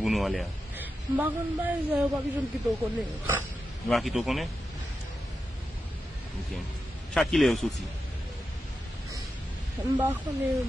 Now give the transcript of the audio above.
Pou nou anlè a? M pa konn bagay sa yo pap janm kite w konnen yo. Yo pa kite w konnen? Ok. Chak kilè yo soti? M pa konnen.